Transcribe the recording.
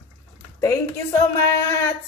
Thank you so much.